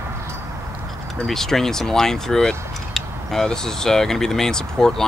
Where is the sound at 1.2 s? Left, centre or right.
Centre.